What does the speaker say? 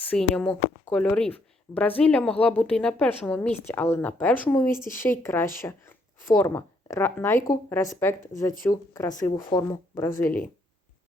Синьому кольорів. Бразилія могла бути і на першому місці, але на першому місці ще й краща форма. Найку респект за цю красиву форму Бразилії.